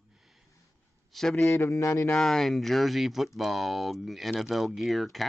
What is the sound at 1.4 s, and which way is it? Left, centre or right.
Speech, left.